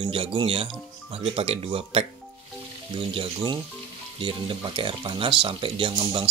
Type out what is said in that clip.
Jagung ya, Mas B pakai 2 pack bihun jagung, direndam pakai air panas sampai dia ngembang.